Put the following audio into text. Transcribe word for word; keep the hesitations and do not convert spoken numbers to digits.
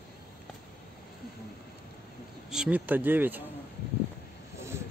Шмидта девять.